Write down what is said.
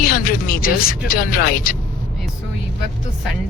300 meters, turn right. So ಇವತ್ತು Sunday.